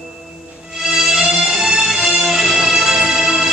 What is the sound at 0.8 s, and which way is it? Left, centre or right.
Music, centre.